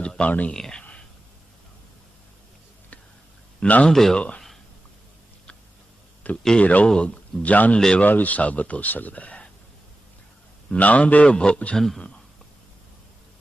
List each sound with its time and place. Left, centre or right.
0.0 s speech: centre
0.6 s a sound: centre
3.5 s speech: centre
3.9 s speech: centre
6.4 s a man's voice: centre
10.7 s a man's voice: centre